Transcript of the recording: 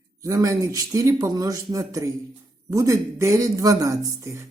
Знаменник 4 помножити на 3. Буде 9 дванадцятих.